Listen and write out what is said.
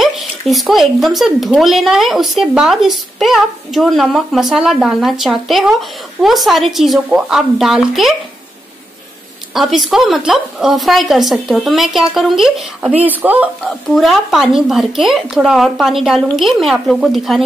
इसको एकदम से धो लेना है। उसके बाद इस पे आप जो नमक मसाला डालना चाहते हो वो सारे चीजों को आप डाल के आप इसको मतलब फ्राई कर सकते हो। तो मैं क्या करूंगी, अभी इसको पूरा पानी भर के थोड़ा और पानी डालूंगी। मैं आप लोगों को दिखाने